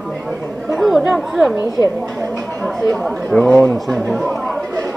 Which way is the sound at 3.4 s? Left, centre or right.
Centre.